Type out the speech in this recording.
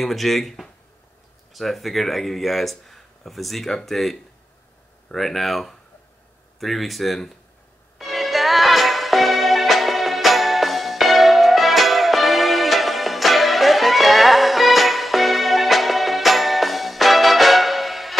Jig. So I figured I'd give you guys a physique update right now, 3 weeks in.